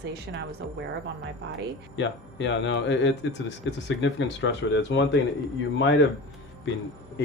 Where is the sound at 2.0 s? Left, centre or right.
Left.